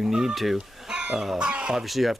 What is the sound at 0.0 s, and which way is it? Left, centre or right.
Speech, centre.